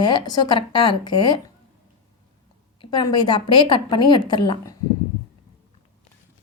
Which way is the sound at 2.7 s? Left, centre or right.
Centre.